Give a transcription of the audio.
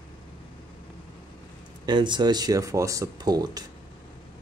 and search here for support.